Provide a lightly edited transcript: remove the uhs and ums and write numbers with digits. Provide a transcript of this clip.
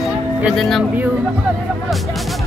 Ganda ng view.